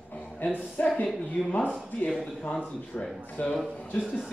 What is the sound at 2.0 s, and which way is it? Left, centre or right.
Speech, left.